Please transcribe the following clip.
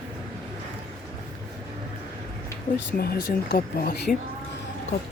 Ось магазин Капахи.